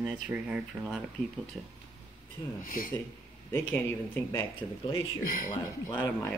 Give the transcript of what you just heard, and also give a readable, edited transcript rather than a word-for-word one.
And that's very hard for a lot of people to, because they can't even think back to the glacier. A lot of my